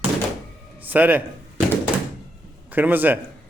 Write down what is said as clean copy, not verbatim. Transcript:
Sarı. Kırmızı.